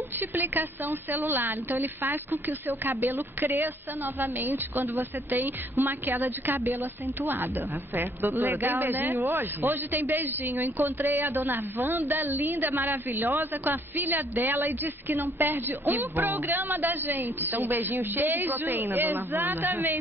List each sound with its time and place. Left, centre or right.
0.3 s a man's voice: right